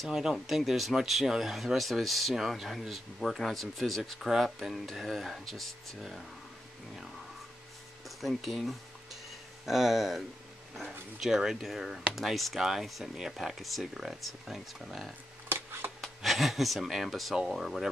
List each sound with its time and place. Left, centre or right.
0.0 s speech: centre
8.2 s speech: centre
15.4 s a sound: right
16.0 s speech: centre